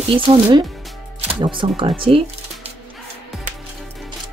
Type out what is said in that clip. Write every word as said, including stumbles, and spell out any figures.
이 선을 옆선까지.